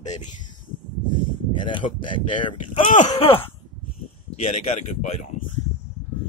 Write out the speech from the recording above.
Baby. Yeah, that hook back there. We go. Oh! Yeah, they got a good bite on them.